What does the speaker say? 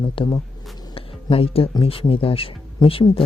অন্যতম নায়িকা মিশমি দাস। মিশমি।